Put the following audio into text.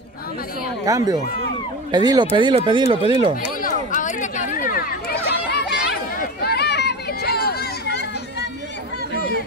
Cambio. Pedilo, pedilo, pedilo, pedilo. Ahorita.